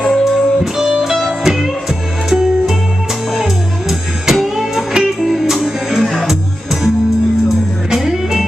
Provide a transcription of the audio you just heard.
(no speech)